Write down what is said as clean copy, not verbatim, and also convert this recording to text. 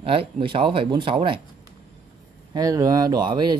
Đấy, 16,46 này. Hay đỏ với.